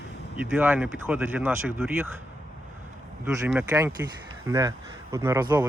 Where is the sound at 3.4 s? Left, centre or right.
Centre.